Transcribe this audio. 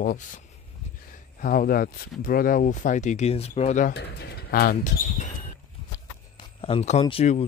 Wars. How that brother will fight against brother and country will.